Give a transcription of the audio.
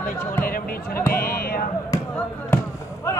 چھولے، ربڑی، چھلوے۔